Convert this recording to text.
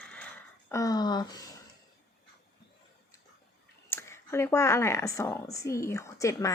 เขาเรียกว่าอะไรอะ2 4 7ไม้